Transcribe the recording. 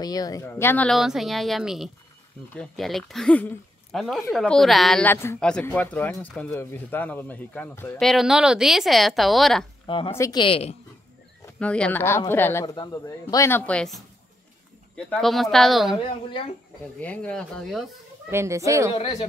Yo ya no le voy a enseñar ya mi dialecto. Ah, no, ya la pura lata. Hace 4 años cuando visitaban a los mexicanos allá. Pero no lo dice hasta ahora. Ajá. Así que no diga nada, pura lata. Bueno, pues. ¿Qué tal? ¿Cómo está, don Julián? Pues bien, gracias a Dios. Bendecido.